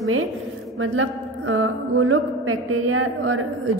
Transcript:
में मतलब वो लोग बैक्टीरिया और।